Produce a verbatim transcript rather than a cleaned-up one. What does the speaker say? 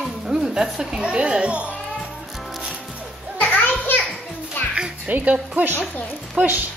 Ooh, that's looking good. I can't do that. There you go. Push. I can. Push.